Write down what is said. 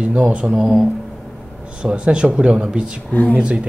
のそうですね、食料の備蓄について。